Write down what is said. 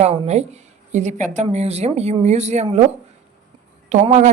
ఉన్నాయి. ఇది పెద్ద మ్యూజియం. ఈ మ్యూజియంలో తోమాగా.